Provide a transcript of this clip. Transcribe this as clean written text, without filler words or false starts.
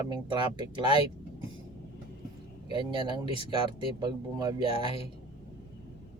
Kaming traffic light. Ganyan ang diskarte pag bumabiyahe.